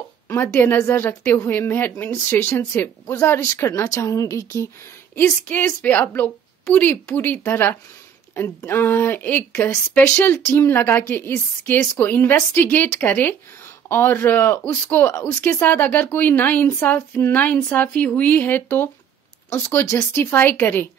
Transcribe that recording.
मद्देनज़र रखते हुए मैं एडमिनिस्ट्रेशन से गुजारिश करना चाहूँगी कि इस केस पे आप लोग पूरी पूरी तरह एक स्पेशल टीम लगा के इस केस को इन्वेस्टिगेट करें और उसके साथ अगर कोई नाइंसाफ़ी हुई है तो उसको जस्टिफाई करे।